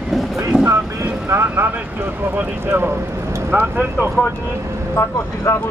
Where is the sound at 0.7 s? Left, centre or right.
Right.